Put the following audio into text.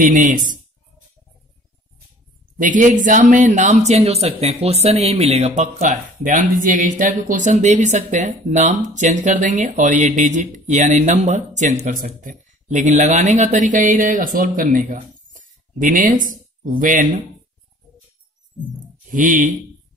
दिनेश। देखिए एग्जाम में नाम चेंज हो सकते हैं, क्वेश्चन यही मिलेगा पक्का है, ध्यान दीजिएगा। इस टाइप के क्वेश्चन दे भी सकते हैं, नाम चेंज कर देंगे और ये डिजिट यानी नंबर चेंज कर सकते हैं, लेकिन लगाने का तरीका यही रहेगा सॉल्व करने का। Dinesh when he.